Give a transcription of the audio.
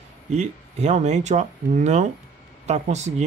E realmente, ó, não tá conseguindo.